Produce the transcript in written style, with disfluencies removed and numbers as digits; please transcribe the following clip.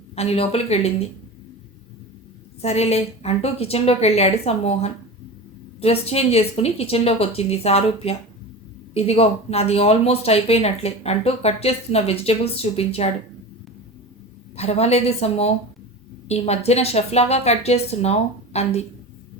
అని లోపలికి వెళ్ళింది. సరేలే అంటూ కిచెన్లోకి వెళ్ళాడు సమ్మోహన్. డ్రెస్ చేంజ్ చేసుకుని కిచెన్లోకి వచ్చింది సారూప్య. ఇదిగో నాది ఆల్మోస్ట్ అయిపోయినట్లే అంటూ కట్ చేస్తున్న వెజిటేబుల్స్ చూపించాడు. పర్వాలేదు సమ్మో, ఈ మధ్యన షెఫ్లాగా కట్ చేస్తున్నావు అంది.